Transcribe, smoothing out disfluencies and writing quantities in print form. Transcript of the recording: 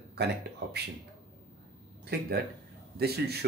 connect option. Click that. This will show.